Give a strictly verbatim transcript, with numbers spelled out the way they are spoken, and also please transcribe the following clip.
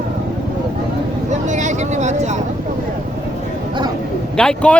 গাই কয়।